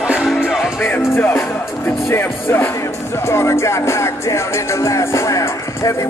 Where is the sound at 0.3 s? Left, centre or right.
Centre.